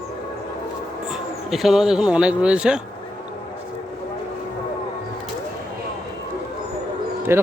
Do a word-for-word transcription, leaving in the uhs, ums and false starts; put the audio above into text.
এখানেও দেখুন অনেক রয়েছে।